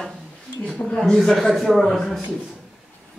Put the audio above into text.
Испугалась. Не захотела возноситься.